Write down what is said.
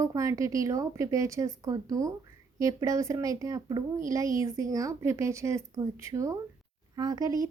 క్వాంటిటీలో ప్రిపేర్ చేసుకోవద్దు. ఎప్పుడు అవసరమైతే అప్పుడు ఇలా ఈజీగా ప్రిపేర్ చేసుకోవచ్చు. ఆకలి.